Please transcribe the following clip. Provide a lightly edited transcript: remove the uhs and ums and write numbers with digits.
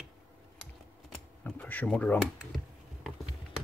And pressure motor on.